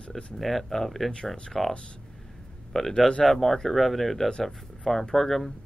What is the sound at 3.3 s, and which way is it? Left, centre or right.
Speech, centre.